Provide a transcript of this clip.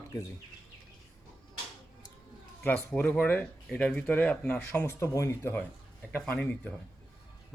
KG. Class 4-এ পড়ে। এটার ভিতরে আপনার সমস্ত বই নিতে হয়, একটা পানি নিতে হয়।